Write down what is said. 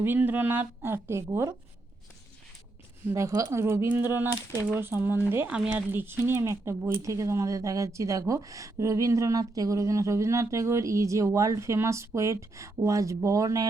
রবীন্দ্রনাথ টেগোর। দেখো, রবীন্দ্রনাথ টেগোর সম্বন্ধে আমি আর লিখিনি, আমি একটা বই থেকে তোমাদের দেখাচ্ছি। দেখো, Rabindranath Tagore is a world famous poet, was born.